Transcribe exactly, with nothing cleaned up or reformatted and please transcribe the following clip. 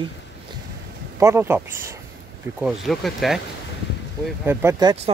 Bottle tops, because look at that. But that's not.